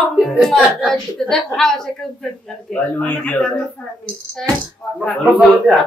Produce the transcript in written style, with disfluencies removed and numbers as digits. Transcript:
Deeq, maxaa sheekada? Waa la weydiiyaa. Ma fahmin.